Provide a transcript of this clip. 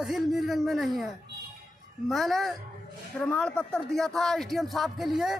तहसील मीरगंज में नहीं है। मैंने प्रमाण पत्र दिया था एसडीएम साहब के लिए।